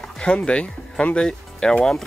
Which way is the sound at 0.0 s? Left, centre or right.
Left.